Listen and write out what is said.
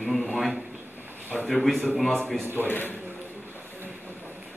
Nu numai, ar trebui să cunoască istoria.